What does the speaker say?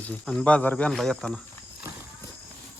आणि बाजार बी आणला येताना.